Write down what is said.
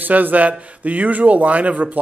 Says that the usual line of reply.